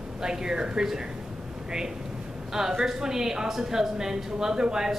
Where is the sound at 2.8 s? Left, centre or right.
Centre.